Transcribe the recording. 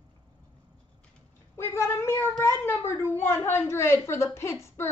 We've got a mirror red number to 100 for the Pittsburgh